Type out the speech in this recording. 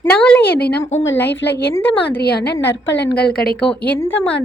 நாளைய தினம் உங்கள் லைஃப்பில் எந்த மாதிரியான நற்பலன்கள் கிடைக்கும், எந்த மாதிரி